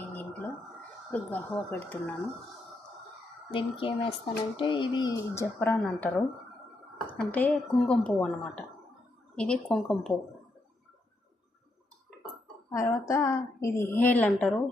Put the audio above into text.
దీంట్లో ఇప్పుడు గహ్వా పెడుతున్నాను. దీనికి ఏం వేస్తానంటే ఇది జఫరాన్ అంటారు, అంటే కుంకుమ పువ్వు అన్నమాట. ఇది కుంకుమ పువ్వు. తర్వాత ఇది హేల్ అంటారు.